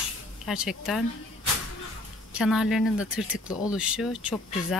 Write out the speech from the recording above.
Gerçekten kenarlarının da tırtıklı oluşu çok güzel.